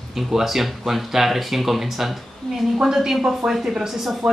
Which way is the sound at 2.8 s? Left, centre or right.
Centre.